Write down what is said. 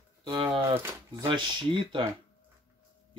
Так, защита.